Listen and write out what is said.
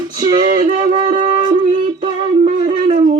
చేదెవరో నీతో మరణం.